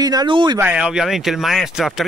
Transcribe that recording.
Lui, beh, ovviamente il maestro.